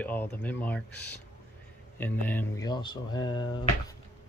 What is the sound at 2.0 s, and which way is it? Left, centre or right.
Speech, centre.